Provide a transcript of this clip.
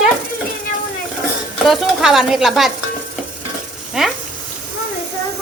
તો શું ખાવાનું? એકલા ભાત? હે?